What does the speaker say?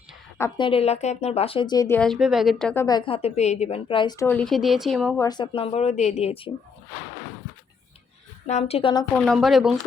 আপনার এলাকায় আপনার বাসায় যেয়ে দিয়ে আসবে, ব্যাগের টাকা ব্যাগ হাতে পেয়ে দিবেন। প্রাইসটাও লিখে দিয়েছি এবং হোয়াটসঅ্যাপ নাম্বারও দিয়ে দিয়েছি। নাম, ঠিকানা, ফোন নাম্বার এবং।